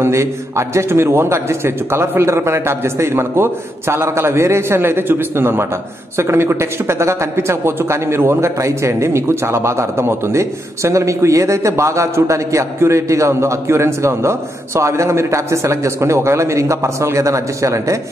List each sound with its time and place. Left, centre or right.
0.0 s speech: right